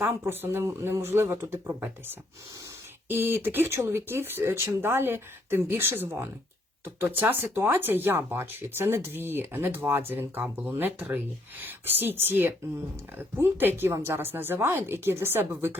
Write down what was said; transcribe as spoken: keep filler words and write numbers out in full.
Там просто неможливо туди пробитися. І таких чоловіків, чим далі, тим більше дзвонить. Тобто ця ситуація, я бачу, це не дві, не два дзвінка було, не три. Всі ці пункти, які вам зараз називаю, які я для себе викреслила,